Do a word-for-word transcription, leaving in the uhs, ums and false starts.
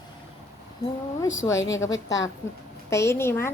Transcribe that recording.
โอ้ยสวยนี่ก็ไปตากไปนี่มา